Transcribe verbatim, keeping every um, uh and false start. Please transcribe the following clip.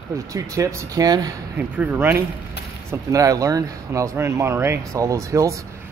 Those are two tips you can improve your running. Something that I learned when I was running in Monterey, saw all those hills.